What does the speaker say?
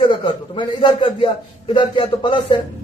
जगह कर दो, तो मैंने इधर कर दिया, इधर किया तो प्लस है।